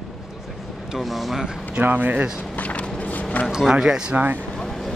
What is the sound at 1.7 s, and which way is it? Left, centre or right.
Speech, right.